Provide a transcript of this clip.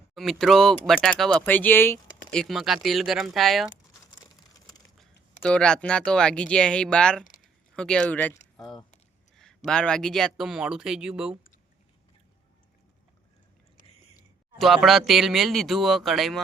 મિત્રો, બટાકા બફાઈ જાય, એક મકા તેલ ગરમ થાય. તો રાતના તો વાગી ગયા હે 12. શું કહેવાય યુવરાજ? 12 વાગી ગયા, તો મોડું થઈ ગયું બહુ. તો આપણે તેલ મેલ દીધું હોય કઢાઈમાં.